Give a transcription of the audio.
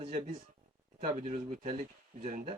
Biz hitap ediyoruz bu terlik üzerinde.